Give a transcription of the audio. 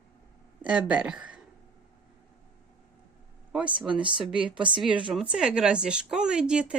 Берег. Ось вони собі по-свіжому. Це якраз зі школи діти.